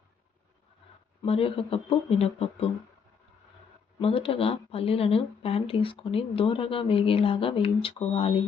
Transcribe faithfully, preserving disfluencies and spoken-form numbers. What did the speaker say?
మరి ఒక కప్పు మినప్పప్పు. మొదటగా పల్లీలను ప్యాన్ తీసుకొని దోరగా వేగేలాగా వేయించుకోవాలి.